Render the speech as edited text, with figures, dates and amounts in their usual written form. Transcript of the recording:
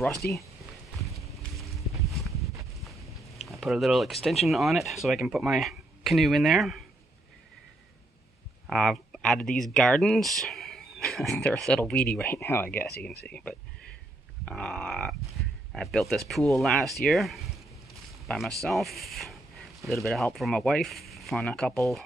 Rusty. I put a little extension on it so I can put my canoe in there. I've added these gardens. They're a little weedy right now, I guess you can see, but I built this pool last year by myself. A little bit of help from my wife on a couple.